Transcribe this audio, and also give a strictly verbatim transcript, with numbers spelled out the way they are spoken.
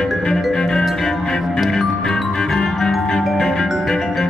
(no speech)